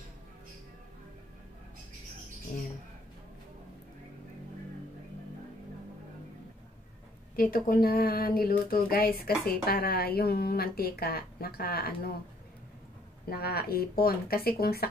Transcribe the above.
Ayan. Dito ko na niluto guys kasi para yung mantika nakaipon. Kasi kung sa